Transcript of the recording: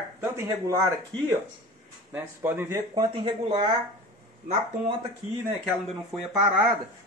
Tanto irregular aqui, ó, né, vocês podem ver, quanto irregular na ponta aqui, né, que ela ainda não foi aparada.